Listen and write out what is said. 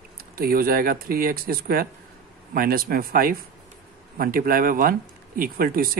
तो ये हो जाएगा 3x² minus में 5 multiply by 1 equal to इससे।